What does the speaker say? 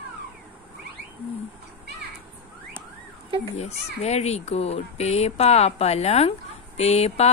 Yes, very good. Pepa palang, Pepa.